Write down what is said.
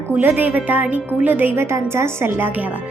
कुलदेवता आणि कुलदैवतांचा सल्ला घ्यावा.